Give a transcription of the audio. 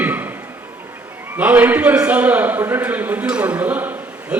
ನಾವು 8,500 ಕೊಠಡಿಗಳನ್ನು ಮಂಜೂರು ಮಾಡೋದಲ್ಲ.